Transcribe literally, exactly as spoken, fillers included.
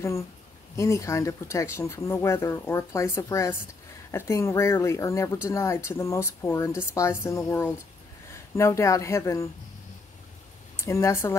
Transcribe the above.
Any kind of protection from the weather or a place of rest, a thing rarely or never denied to the most poor and despised in the world. No doubt heaven, in thus